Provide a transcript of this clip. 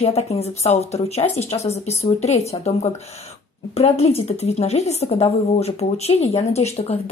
Я так и не записала вторую часть, и сейчас я записываю третью, о том, как продлить этот вид на жительство, когда вы его уже получили. Я надеюсь, что